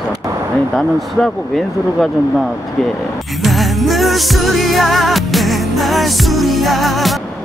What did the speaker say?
아니, 나는 술하고 왼수로 가졌나 어떻게. 난 늘 술이야, 맨날 술이야.